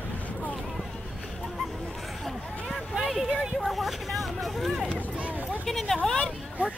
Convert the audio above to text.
I'm glad to hear you were working out in the hood. Working in the hood?